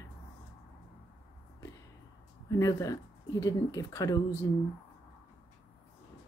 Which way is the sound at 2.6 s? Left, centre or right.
Centre.